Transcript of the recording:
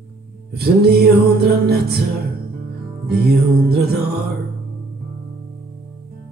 Efter 900 nätter, 900 dagar.